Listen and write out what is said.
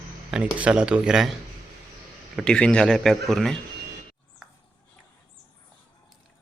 आणि सलाद वगैरे आहे. टिफिन झाले आहे पॅक पूर्ण.